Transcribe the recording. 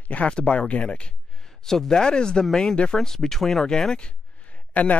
You have to buy organic. So that is the main difference between organic and